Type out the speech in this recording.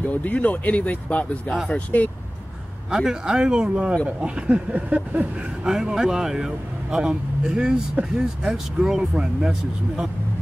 Yo, do you know anything about this guy personally? I ain't gonna lie. I ain't gonna lie, yo. His ex-girlfriend messaged me.